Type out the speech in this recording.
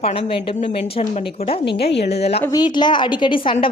பணம் வேண்டும்னு மென்ஷன் பண்ணி கூட நீங்கள் எழுதலாம். வீட்டில் அடிக்கடி சண்டை